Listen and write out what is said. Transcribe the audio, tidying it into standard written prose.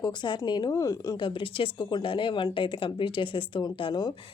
ఒకసారి నేను ఇంకా బ్రష్ చేసుకోకుండానే వంట అయితే కంప్లీట్ చేసేస్తూ ఉంటాను.